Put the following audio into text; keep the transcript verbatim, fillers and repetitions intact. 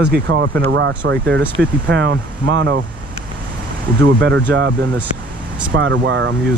Let's get caught up in the rocks right there. This fifty pound mono will do a better job than this spider wire I'm using.